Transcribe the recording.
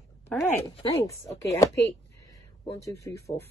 All right, thanks. Okay, I paid 1, 2, 3, 4,